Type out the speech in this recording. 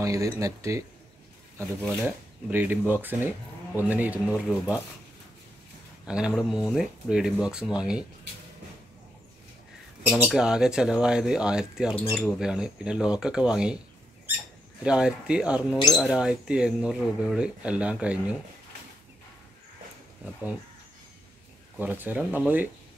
വാങ്ങിയത് നെറ്റ്, അതുപോലെ ബ്രീഡിംഗ് ബോക്സിന് ഒന്നിന് 200 രൂപ. അങ്ങനെ നമ്മൾ 3 ബ്രീഡിംഗ് ബോക്സും വാങ്ങി. അപ്പോൾ നമുക്ക് ആകെ ചിലവായത് 1600 രൂപയാണ്. പിന്നെ ലോക്കൊക്കെ വാങ്ങി ഒരു 1600 ഒരു 1700 രൂപയോട് എല്ലാം കഴിഞ്ഞു. അപ്പം കുറച്ചു നേരം നമ്മൾ.